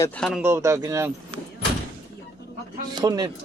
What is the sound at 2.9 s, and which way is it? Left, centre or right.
Speech, centre.